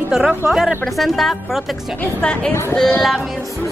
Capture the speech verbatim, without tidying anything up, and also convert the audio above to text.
Rojo que representa protección. Esta es la